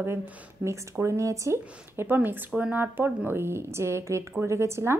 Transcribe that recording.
Mixed করে নিয়েছি। এরপর মিক্সড করে নেওয়ার পর ওই যে গ্রেট করে রেখেছিলাম।